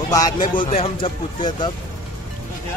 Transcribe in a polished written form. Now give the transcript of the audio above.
बाद में बोलते हैं हम जब पूछते हैं तब।